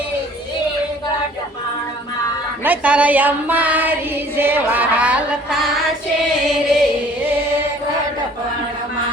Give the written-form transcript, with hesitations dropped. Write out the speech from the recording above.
નહીતર અમારી જેવા હાલ થાશે રે ગઢપણમાં.